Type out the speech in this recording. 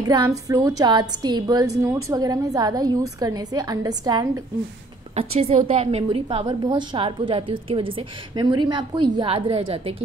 Diagrams, flow charts, tables, notes वगैरह में ज़्यादा यूज़ करने से अंडरस्टैंड अच्छे से होता है, मेमोरी पावर बहुत शार्प हो जाती है, उसकी वजह से मेमोरी में आपको याद रह जाता है कि।